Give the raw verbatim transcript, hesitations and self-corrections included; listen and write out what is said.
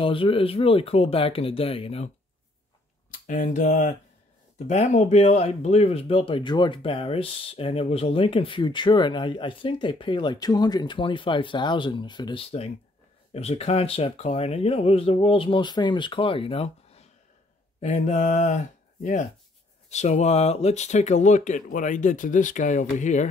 It was, it was really cool back in the day, you know. And uh, the Batmobile, I believe, was built by George Barris, and it was a Lincoln Futura, and I, I think they paid like two hundred twenty-five thousand dollars for this thing. It was a concept car, and, you know, it was the world's most famous car, you know. And, uh, yeah. So uh, let's take a look at what I did to this guy over here.